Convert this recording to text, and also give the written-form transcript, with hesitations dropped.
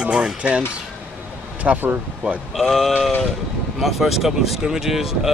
More intense, tougher, what? My first couple of scrimmages,